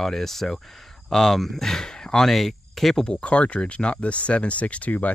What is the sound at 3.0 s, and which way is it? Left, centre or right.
Speech, left.